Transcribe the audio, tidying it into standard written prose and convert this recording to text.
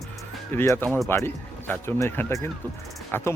এরিয়াতে আমার বাড়ি, তার জন্য এখানটা কিন্তু এত।